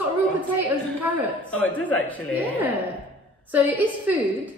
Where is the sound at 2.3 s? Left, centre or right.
Centre.